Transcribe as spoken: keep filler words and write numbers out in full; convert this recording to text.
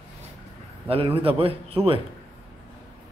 Dale, Lunita, pues, sube.